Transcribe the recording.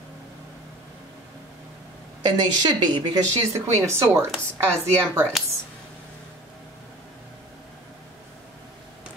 And they should be, because she's the Queen of Swords as the Empress.